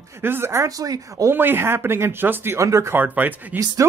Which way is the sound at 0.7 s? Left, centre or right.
Right.